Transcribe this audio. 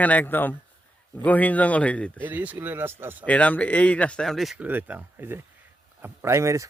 এখানে একদম গহীন জঙ্গল হয়ে যেত। স্কুলের রাস্তা। এটা আমরা এই রাস্তায় আমরা স্কুলে যেতাম, এই যে প্রাইমারি স্কুল।